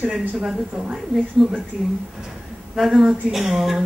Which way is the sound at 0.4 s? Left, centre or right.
Centre.